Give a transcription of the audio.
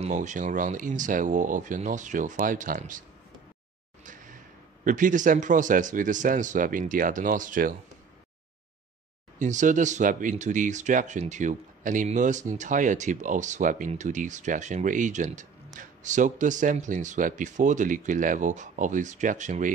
Motion around the inside wall of your nostril 5 times. Repeat the same process with the same swab in the other nostril. Insert the swab into the extraction tube and immerse the entire tip of swab into the extraction reagent. Soak the sampling swab before the liquid level of the extraction reagent.